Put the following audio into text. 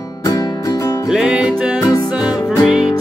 Letters of